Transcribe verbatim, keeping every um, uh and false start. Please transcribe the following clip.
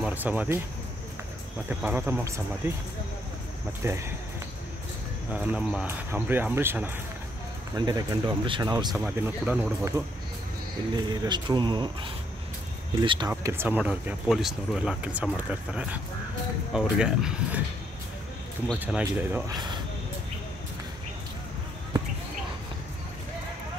ಅವ್ರ ಸಮಾಧಿ, ಮತ್ತು ಪಾರ್ವತಮ್ಮ ಅವ್ರ ಸಮಾಧಿ, ಮತ್ತು ನಮ್ಮ ಅಂಬರೀ ಅಂಬರೀಷ್ ಅಣ್ಣ, ಮಂಡ್ಯದ ಗಂಡು ಅಂಬರೀಷ್ ಅಣ್ಣ ಅವ್ರ ಸಮಾಧಿನೂ ಕೂಡ ನೋಡ್ಬೋದು. ಇಲ್ಲಿ ರೆಸ್ಟ್ ರೂಮು, ಇಲ್ಲಿ ಸ್ಟಾಫ್ ಕೆಲಸ ಮಾಡೋರಿಗೆ, ಪೊಲೀಸ್ನವರು ಎಲ್ಲ ಕೆಲಸ ಮಾಡ್ತಾಯಿರ್ತಾರೆ ಅವ್ರಿಗೆ. ತುಂಬ ಚೆನ್ನಾಗಿದೆ ಇದು.